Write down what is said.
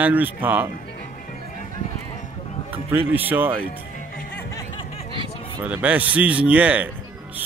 Andrews Park, completely sorted for the best season yet.